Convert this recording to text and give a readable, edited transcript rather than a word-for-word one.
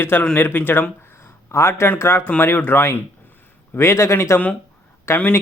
నేర్పించడం, art and craft మరియు drawing, వేదగణితము.